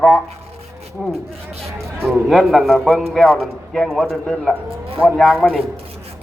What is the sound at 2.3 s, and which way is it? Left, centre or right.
A man's voice, centre.